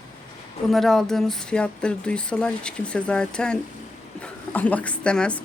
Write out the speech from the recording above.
Bunları aldığımız fiyatları duysalar hiç kimse zaten almak istemez.